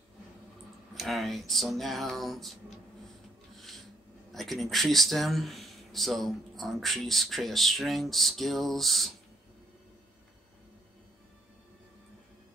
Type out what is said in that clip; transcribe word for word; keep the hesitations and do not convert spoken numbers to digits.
Alright, so now I can increase them. So I'll increase Kreia's strength, skills.